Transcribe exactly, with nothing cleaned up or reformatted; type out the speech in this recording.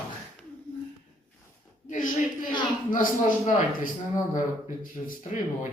Лежить, лежить, наслаждайтесь, не треба підстрибувати.